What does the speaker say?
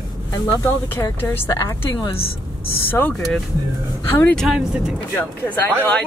I loved all the characters. The acting was so good. Yeah. How many times did you jump? Because I know I